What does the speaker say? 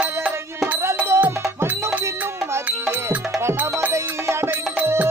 நகரை மறந்தோம், மண்ணும் விண்ணும் அறிய பணமதை அடைந்தோம்.